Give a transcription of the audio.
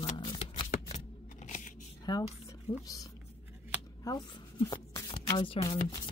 Love. Health. Oops. Health. I always turn them.